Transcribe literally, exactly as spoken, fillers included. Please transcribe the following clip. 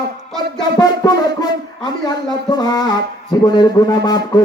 কদ গাফারতু লাকুম, আমি আল্লাহ তোমার জীবনের গুনাহ মাফ করে।